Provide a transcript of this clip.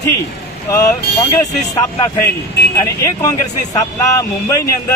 થી કોંગ્રેસની સ્થાપના થયેલી અને એ કોંગ્રેસની સ્થાપના મુંબઈની અંદર.